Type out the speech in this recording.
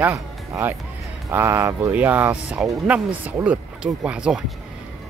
Đấy. Với 56 lượt trôi qua rồi.